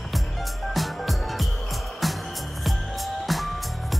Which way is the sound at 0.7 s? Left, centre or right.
Centre.